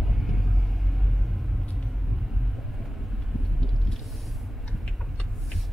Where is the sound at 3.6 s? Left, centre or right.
Centre.